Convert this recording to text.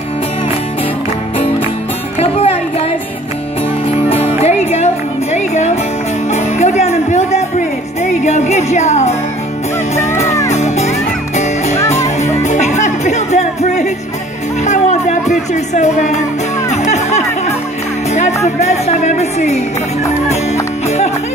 Help her out, you guys. There you go. There you go. Go down and build that bridge. There you go. Good job. Build that bridge. I want that picture so bad. That's the best I've ever seen.